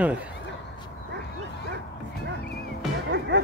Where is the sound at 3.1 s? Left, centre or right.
Right.